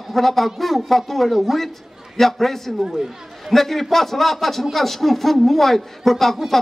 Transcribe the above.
Për ta pagu faturën e ujit, ja presin ujin. Ne kemi pas edhe ata që nuk kanë shku në fund muajit për pagu.